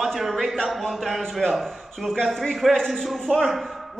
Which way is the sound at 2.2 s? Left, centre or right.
Centre.